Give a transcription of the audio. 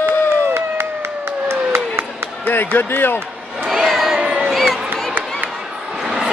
Okay, good deal. Dance, dance, baby, dance.